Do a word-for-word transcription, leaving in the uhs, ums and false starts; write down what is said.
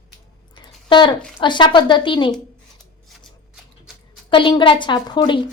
तर अशा पद्धतीने कलिंगडाच्या फोडी.